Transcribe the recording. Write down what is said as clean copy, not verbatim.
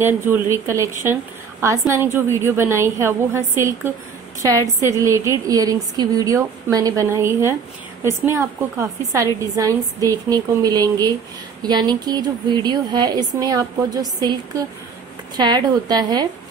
Jewellery collection. आज मैंने जो वीडियो बनाई है वो है सिल्क थ्रेड से रिलेटेड इयररिंग्स की वीडियो मैंने बनाई है। इसमें आपको काफ़ी सारे डिज़ाइंस देखने को मिलेंगे, यानी कि ये जो वीडियो है इसमें आपको जो सिल्क थ्रेड होता है।